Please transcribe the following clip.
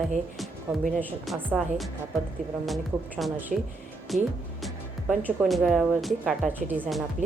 हे कॉम्बिनेशन असं आहे. ह्या पद्धतीप्रमाणे खूप छान अशी ही पंचकोनी गळ्यावरती काटाची डिझाईन आपली.